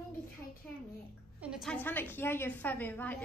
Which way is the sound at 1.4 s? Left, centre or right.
Centre.